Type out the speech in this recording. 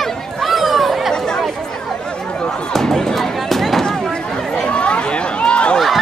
Yeah. Oh.